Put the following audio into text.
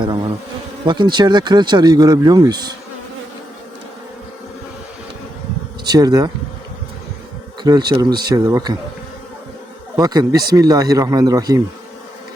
Bismillahirrahmanirrahim. Bakın içeride kraliçe arıyı görebiliyor muyuz? İçeride. Kraliçe arımız içeride bakın. Bakın, Bismillahirrahmanirrahim.